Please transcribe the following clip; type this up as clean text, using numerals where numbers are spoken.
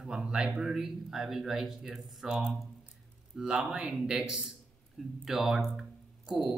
One library, I will write here from llamaindex dot co.